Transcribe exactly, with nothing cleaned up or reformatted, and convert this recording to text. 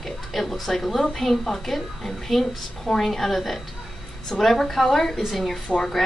It looks like a little paint bucket and paint's pouring out of it. So whatever color is in your foreground.